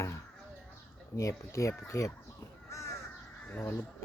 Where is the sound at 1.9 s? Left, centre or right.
Left.